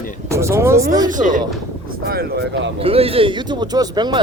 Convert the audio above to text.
조성원 스테이크. 스타일로 해가 뭐. 그거 이제 유튜브 조회수 100만.